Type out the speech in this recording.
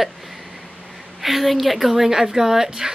And then get going. I've got